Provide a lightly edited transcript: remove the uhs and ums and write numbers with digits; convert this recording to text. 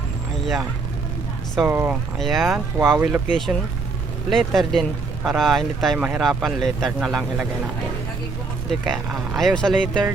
Ayan. So, ayan, Huawei location. Letter din para hindi tayo mahirapan, letter na lang ilagay natin. Hindi kaya ayaw sa letter.